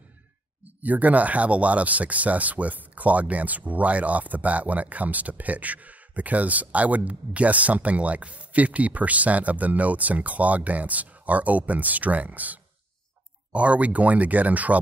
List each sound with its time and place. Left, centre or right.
0.8 s speech: right